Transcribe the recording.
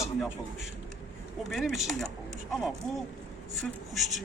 Yapılmış. O benim için yapılmış ama bu sırf kuş için.